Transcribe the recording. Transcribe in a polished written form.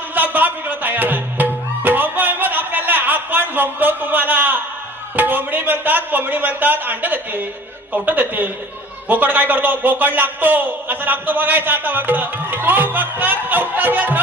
तुमचा बाप इकडे तयार आहे. मुंबईमध्ये आपल्याला आपण झोमतो तुम्हाला. कोंबडी म्हणतात, कोंबडी म्हणतात, अंड देते, कवट देते. बोकड काय करतो? बोकड लागतो. कसं लागतो बघायचं आता फक्त. तू फक्त कवटा देत.